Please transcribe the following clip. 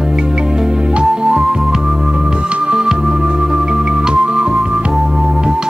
(no speech)